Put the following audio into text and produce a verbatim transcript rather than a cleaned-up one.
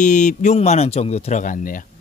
육만 원 정도 들어갔네요.